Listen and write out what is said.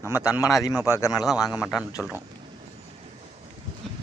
நம்ம தன்மானம் அதிகமாக பார்க்கறனால தான் வாங்க மாட்டான்னு சொல்கிறோம்.